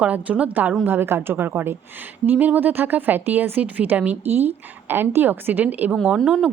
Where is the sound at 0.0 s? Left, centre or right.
Centre.